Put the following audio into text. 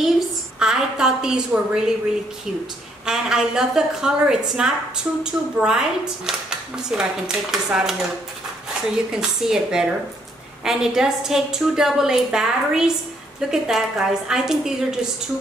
I thought these were really, really cute. And I love the color. It's not too, too bright. Let me see if I can take this out of here so you can see it better. And it does take two AA batteries. Look at that, guys. I think these are just too